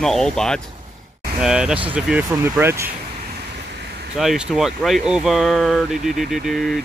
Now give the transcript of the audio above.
Not all bad. This is the view from the bridge. So I used to work right over